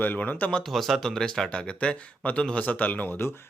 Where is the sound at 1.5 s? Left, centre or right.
Left.